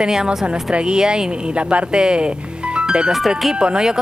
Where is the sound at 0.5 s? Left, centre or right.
Right.